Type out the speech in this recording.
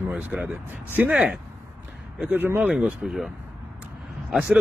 Moje zgrade. Sine! Ja kažem, molim gospođo. A se